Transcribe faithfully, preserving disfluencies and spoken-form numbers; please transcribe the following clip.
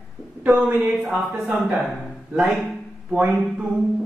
terminates after some time, like zero point two.